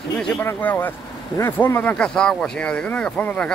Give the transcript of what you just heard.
Se no hay barranco de agua, y no hay forma de trancar esa agua, señores, que no hay forma de trancar.